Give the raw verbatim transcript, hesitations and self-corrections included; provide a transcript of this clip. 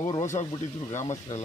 ರೋಸಾಗ್ಬಿಟ್ಟಿದ್ರು ಗ್ರಾಮಸ್ಥರೆಲ್ಲ.